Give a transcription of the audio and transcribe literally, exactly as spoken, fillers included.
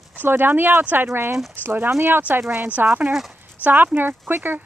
Slow down the outside rein. Slow down the outside rein. Soften her. Soften her. Quicker.